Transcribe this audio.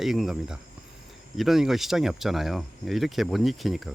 익은 겁니다. 이런 거 시장에 없잖아요. 이렇게 못 익히니까.